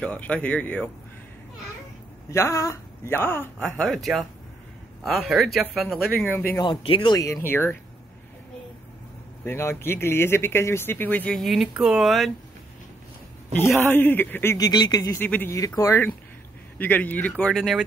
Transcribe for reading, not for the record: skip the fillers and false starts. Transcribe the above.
Gosh, I hear you. Yeah, I heard ya. I heard ya from the living room being all giggly in here. Being all giggly. Is it because you're sleeping with your unicorn? Yeah, are you giggly because you sleep with a unicorn? You got a unicorn in there with